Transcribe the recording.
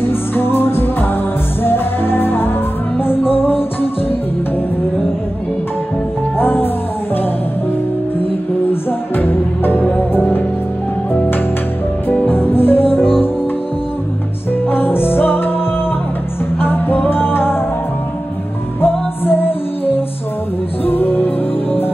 Esconde lá na serra, uma noite de verão. Ah, que coisa boa. A meia luz, a sós, à toa. Você e eu somos um.